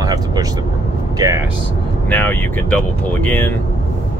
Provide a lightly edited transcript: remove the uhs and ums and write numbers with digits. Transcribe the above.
Have to push the gas. Now you can double pull again.